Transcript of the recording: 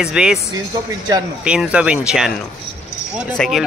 20 395। 395। Shakeel.